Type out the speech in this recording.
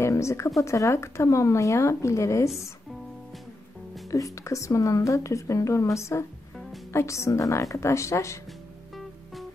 Kapatarak tamamlayabiliriz. Üst kısmının da düzgün durması açısından arkadaşlar.